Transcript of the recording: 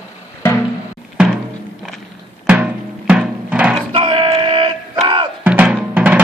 Stavit!